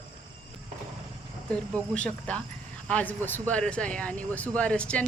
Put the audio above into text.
तर बघू शकता, आज वसुबारस आहे आणि वसुबारसच्या.